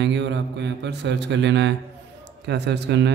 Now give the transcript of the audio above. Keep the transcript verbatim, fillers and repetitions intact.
आएंगे और आपको यहाँ पर सर्च कर लेना है। क्या सर्च करना है?